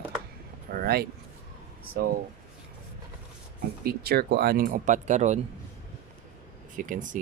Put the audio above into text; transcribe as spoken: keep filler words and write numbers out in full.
Alright. So mag-picture ko aning upat karon, if you can see.